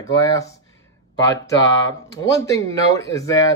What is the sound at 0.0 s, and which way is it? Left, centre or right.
Speech, centre.